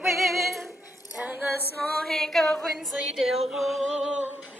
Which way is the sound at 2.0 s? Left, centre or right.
Centre.